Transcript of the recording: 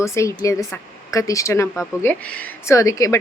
ದೋಸೆ, ಇಡ್ಲಿ ಅಂದರೆ ಸಖತ್ ಇಷ್ಟ ನಮ್ಮ ಪಾಪುಗೆ. ಸೊ ಅದಕ್ಕೆ ಬಟ್.